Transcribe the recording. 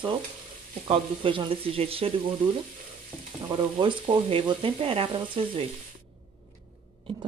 O caldo do feijão desse jeito, cheio de gordura. Agora eu vou escorrer, vou temperar pra vocês verem. Então,